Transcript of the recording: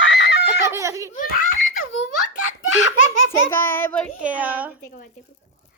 여기 물 하나도 못 먹겠대. 제가 해볼게요. 제가 만들고.